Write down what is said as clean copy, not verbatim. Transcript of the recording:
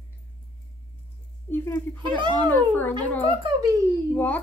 Even if you put it on her for a little walk.